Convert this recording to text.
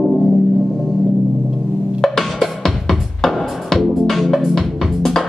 (no speech)